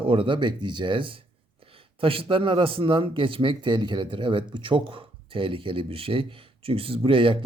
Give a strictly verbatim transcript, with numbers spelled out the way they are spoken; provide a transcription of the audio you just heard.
Orada bekleyeceğiz. Taşıtların arasından geçmek tehlikelidir. Evet, bu çok tehlikeli bir şey. Çünkü siz buraya